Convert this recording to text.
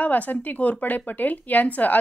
वासंती घोरपडे पटेल यांचं.